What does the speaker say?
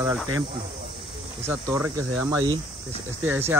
Al templo. Esa torre que se llama ahí, ese.